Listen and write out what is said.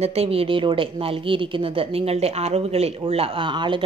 ഇന്നത്തെ വീഡിയോയിലൂടെ നൽകിയിരിക്കുന്നത്. നിങ്ങളുടെ അറിവുകളിൽ ഉള്ള ആളുകൾ.